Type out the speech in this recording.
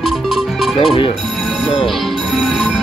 Go here. Go.